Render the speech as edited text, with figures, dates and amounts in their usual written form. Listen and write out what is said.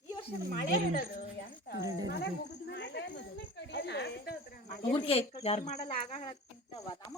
ಈ ವರ್ಷದ ಮಳೆ ಹೇಳೋದು ಎಂತ? ಊರ್ಕೆ ಯಾರು? ಮಾಡಲ್ಲ ಆಗ.